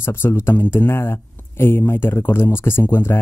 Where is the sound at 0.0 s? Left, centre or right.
Left.